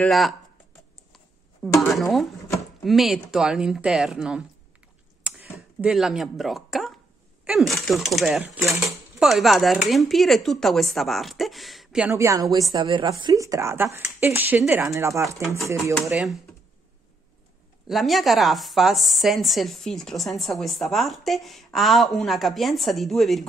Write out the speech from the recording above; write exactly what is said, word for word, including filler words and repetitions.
Vano, metto all'interno della mia brocca e metto il coperchio. Poi vado a riempire tutta questa parte, piano piano questa verrà filtrata e scenderà nella parte inferiore. La mia caraffa senza il filtro, senza questa parte, ha una capienza di due virgola